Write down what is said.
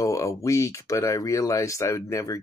A week, but I realized I would never